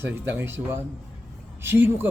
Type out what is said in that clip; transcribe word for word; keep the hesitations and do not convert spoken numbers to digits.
Salita ng Juan, sino ka?